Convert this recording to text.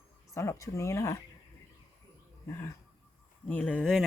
สำหรับชุดนี้นะคะ นี่เลยนะ